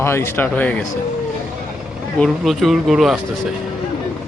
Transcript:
হয় স্টার্ট হয়ে গেছে। গরু, প্রচুর গরু আসতেছে।